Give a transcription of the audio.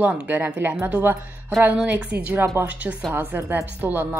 Qərənfil Əhmədova rayonun eks-icra başçısı, hazırda həbsdə olan.